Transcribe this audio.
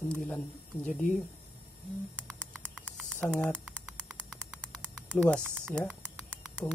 9. Jadi sangat luas ya.